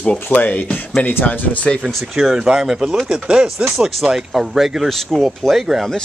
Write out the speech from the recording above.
Will play many times in a safe and secure environment. But look at this. This looks like a regular school playground. This